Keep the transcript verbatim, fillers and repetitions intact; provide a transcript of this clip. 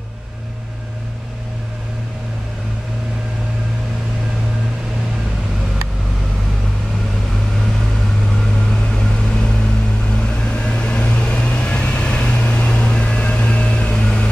(no speech)